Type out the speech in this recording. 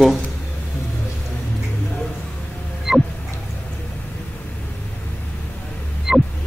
Go.